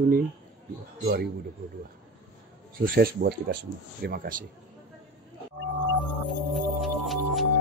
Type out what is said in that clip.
Juni 2022. Sukses buat kita semua. Terima kasih.